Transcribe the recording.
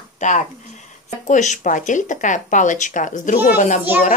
Так, такой шпатель, такая палочка с другого набора.